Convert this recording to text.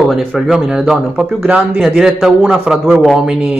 Fra gli uomini e le donne un po' più grandi, linea diretta una fra due uomini.